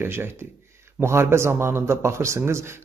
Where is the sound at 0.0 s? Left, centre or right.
Right.